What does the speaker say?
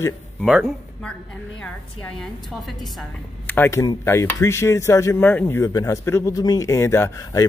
Martin? Martin, M-A-R-T-I-N, 1257. I appreciate it, Sergeant Martin. You have been hospitable to me, and I